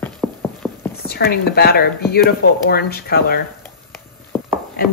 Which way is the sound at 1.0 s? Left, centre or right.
Left.